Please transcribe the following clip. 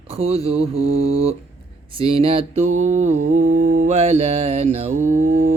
খুযুহু সিনাতু ওয়ালা নাওম।